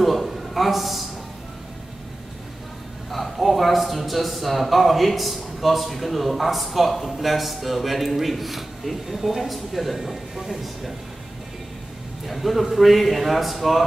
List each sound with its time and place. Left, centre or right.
0.0 s a sound: centre
3.1 s speech: centre
12.3 s speech: centre